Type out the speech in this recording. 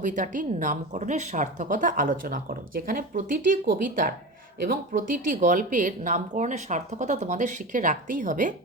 কবিতাটির নামকরণের সার্থকতা আলোচনা করো, যেখানে প্রতিটি কবিতার এবং প্রতিটি গল্পের নামকরণের সার্থকতা তোমাদের শিখে রাখতেই হবে।